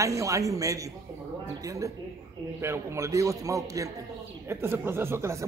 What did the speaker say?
Año, año y medio, ¿me entiendes? Pero como les digo, estimado cliente, este es el proceso que le hacemos.